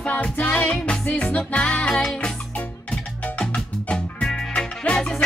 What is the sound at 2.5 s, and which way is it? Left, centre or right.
Music, left.